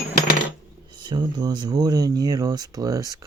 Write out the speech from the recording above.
Сёдла з горя не розплеск.